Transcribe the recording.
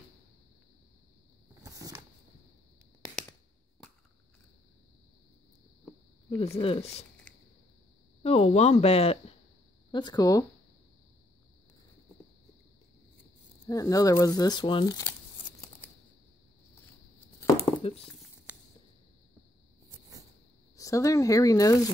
What is this? Oh, a wombat. That's cool. I didn't know there was this one. Oops. Southern hairy-nosed